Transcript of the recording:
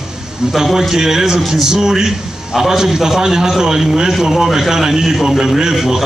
Mtakuwa kielelezo kizuri ambacho kitafanya hata walimu wetu ambao wamekaa na nyinyi kwa muda mrefu.